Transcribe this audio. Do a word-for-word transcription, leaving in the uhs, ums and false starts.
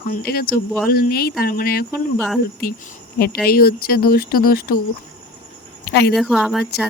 এখন দেখেছো বল নেই, তার মানে এখন বালতি। এটাই হচ্ছে দুষ্টু দুষ্টু। এই দেখো আবার।